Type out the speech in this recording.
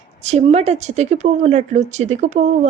చిమ్మట చితికిపోవునట్లు చితికిపోవు.